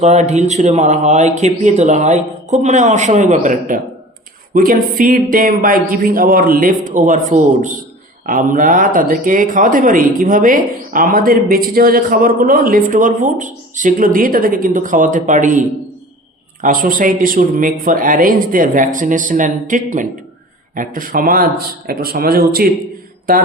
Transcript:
করা, ঢিল ছুঁড়ে মারা হয়, খেপিয়ে তোলা হয়, খুব মানে অস্বাভাবিক ব্যাপার একটা। We can feed them by giving our left over foods. আমরা তাদেরকে খাওয়াতে পারি কিভাবে? আমাদের বেঁচে যাওয়া যে খাবারগুলো, left over foods, সেগুলো দিয়ে তাদেরকে কিন্তু খাওয়াতে পারি। আর society should make for arrange their vaccination and treatment. একটা সমাজে উচিত তার।